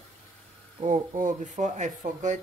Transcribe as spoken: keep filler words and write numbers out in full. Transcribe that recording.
Oh, oh, before I forget.